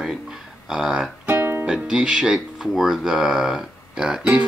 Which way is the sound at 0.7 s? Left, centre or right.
Centre.